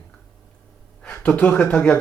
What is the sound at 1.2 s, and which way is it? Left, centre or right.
Speech, centre.